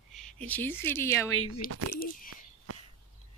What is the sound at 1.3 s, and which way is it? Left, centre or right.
Speech, left.